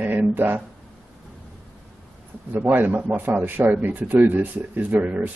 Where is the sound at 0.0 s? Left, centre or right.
Right.